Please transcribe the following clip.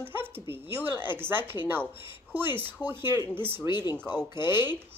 Have to be. You will exactly know who is who here in this reading, okay?